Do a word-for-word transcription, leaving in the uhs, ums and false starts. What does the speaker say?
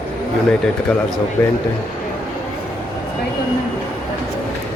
United Colours of Benetton.